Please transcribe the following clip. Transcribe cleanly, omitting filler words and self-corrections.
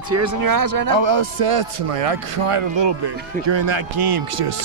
Tears in your eyes right now? I was sad tonight. I cried a little bit during that game because it was